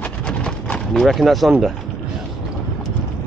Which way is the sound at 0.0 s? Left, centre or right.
Left.